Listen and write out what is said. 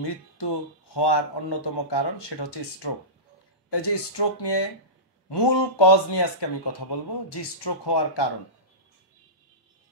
মৃত্যু হওয়ার অন্যতম কারণ, সেটা হচ্ছে স্ট্রোক। এই যে স্ট্রোক নিয়ে মূল কজ নিয়ে আজকে আমি কথা বলবো, যে স্ট্রোক হওয়ার কারণ।